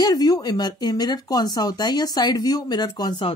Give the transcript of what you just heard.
Rear view mirror कौन सा होता है या side view mirror कौन सा होता है?